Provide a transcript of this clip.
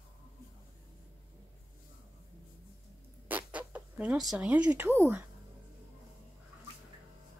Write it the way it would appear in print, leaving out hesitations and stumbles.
Je n'en sais rien du tout.